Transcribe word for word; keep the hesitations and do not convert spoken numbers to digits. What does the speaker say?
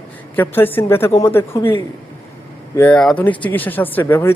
Capsaicin ব্যথা কমাতে খুবই আধুনিক চিকিৎসা শাস্ত্রে ব্যবহৃত।